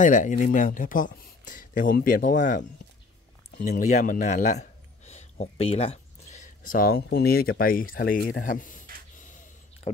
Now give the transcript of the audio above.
แหละอยู่ในเมืองแต่ผมเปลี่ยนเพราะว่า หนึ่งระยะมันนานละ6 ปีละ สองพรุ่งนี้จะไปทะเลนะครับ